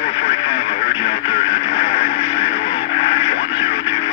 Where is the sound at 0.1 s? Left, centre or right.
Left.